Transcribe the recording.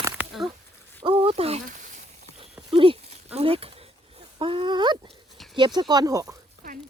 เอ้าโอ้ตาย ดูดิน้องเล็กป๊าดเก็บสะกอนเหาะ ฟัน